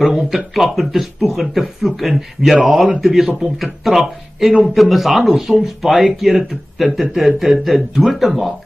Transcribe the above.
Bring, om te klap en te spoeg en te vloek en neerhalend te wees, op hom te trap en hom te mishandel, soms baie kere te dood te maak.